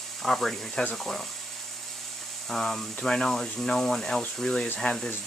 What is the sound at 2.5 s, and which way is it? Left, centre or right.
Speech, centre.